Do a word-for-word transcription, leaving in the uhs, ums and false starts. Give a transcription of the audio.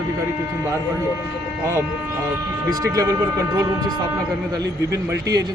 अधिकारी तिथून बाहेर पडलो. डिस्ट्रिक्ट लेवलवर कंट्रोल रूमची स्थापना करण्यात आली. विभिन्न मल्टी.